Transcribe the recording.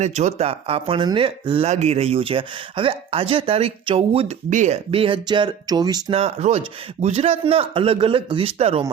જોતા આપણને લાગી રહ્યું છે. હવે આજે તારીખ 14/2/2024ના રોજ ગુજરાતના અલગ અલગ વિસ્તારોમાં.